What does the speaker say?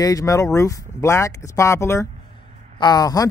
Gauge metal roof, black, it's popular.